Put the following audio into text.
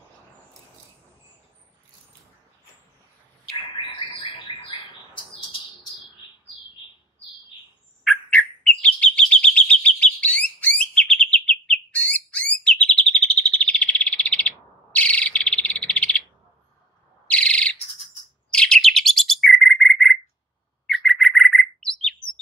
(no speech)